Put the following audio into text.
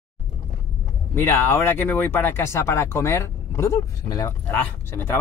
Mira, ahora que me voy para casa para comer, se me traba.